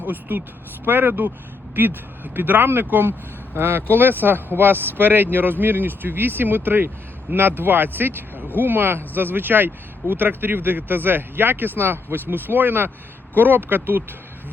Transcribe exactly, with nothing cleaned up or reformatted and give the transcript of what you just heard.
Ось тут спереду під підрамником. Е, Колеса у вас передні розмірністю вісім і три на двадцять. Гума зазвичай у тракторів Д Т З якісна, восьмислойна. Коробка тут.